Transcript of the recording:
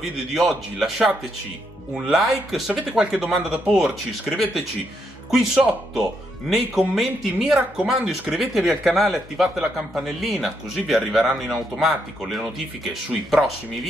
Video di oggi lasciateci un like, se avete qualche domanda da porci scriveteci qui sotto nei commenti, mi raccomando iscrivetevi al canale, attivate la campanellina così vi arriveranno in automatico le notifiche sui prossimi video.